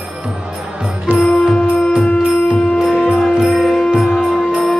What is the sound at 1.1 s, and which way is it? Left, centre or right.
Music, right.